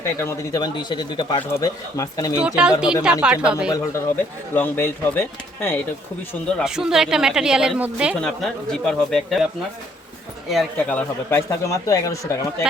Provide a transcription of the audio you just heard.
এটার মধ্যে নিতে পারেন, দুই সাইডে দুইটা পার্ট হবে, মাঝখানে মেইন চেম্বার হবে, টোটাল তিনটা part মানি chamber, হবে। মোবাইল হোল্ডার হবে, লং বেল্ট হবে। হ্যাঁ, এটা খুবই সুন্দর, রাফ সুন্দর একটা ম্যাটেরিয়ালের মধ্যে। পিছনে আপনার জিপার হবে একটা, আপনার এই আরেকটা কালার হবে। প্রাইস থাকবে মাত্র 1100 টাকা, মাত্র।